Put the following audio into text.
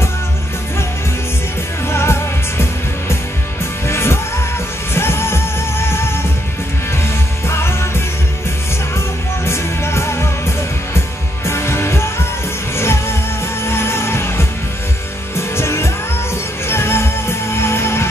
Is a place in your heart. Is where it's at. I need someone to love. And light it up, to light it up.